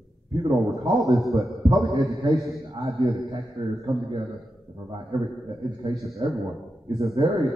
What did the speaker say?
People don't recall this, but public education, the idea that taxpayers come together and provide education for everyone, is a very